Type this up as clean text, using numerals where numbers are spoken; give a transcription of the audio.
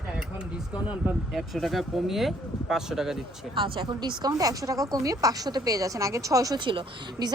এখন ডিসকাউন্ট আপনার 100 টাকা কমিয়ে 500 টাকা দিচ্ছে। আচ্ছা, এখন ডিসকাউন্টে 100 টাকা কমিয়ে 500-তে পেয়ে যাচ্ছেন, আগে 600 ছিল।